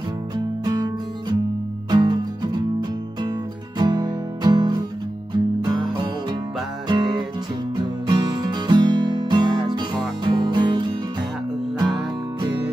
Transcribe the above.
My whole body tingles as my heart pours out like this.